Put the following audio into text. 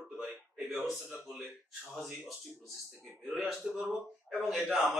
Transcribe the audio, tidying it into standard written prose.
করতে পারি, এই ব্যবস্থাটা করলে সহজেই অস্টিওপোরোসিস থেকে বেরোয় আসতে পারবো। এবং এটা আমার।